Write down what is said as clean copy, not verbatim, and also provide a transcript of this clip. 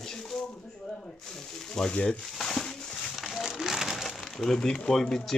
Baget. Böyle big boy bir.